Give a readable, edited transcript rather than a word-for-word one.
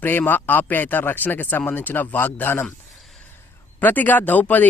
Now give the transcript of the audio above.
ప్రేమ, ఆప్యాయత, రక్షణకి సంబంధించిన వాగ్దానం. ప్రతిగా ద్రౌపది.